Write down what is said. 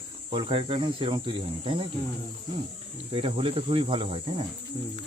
কলকারখানাই সেরকম তৈরি হয়নি, তাই না কি? তো এটা হলে তো খুবই ভালো হয়, তাই না?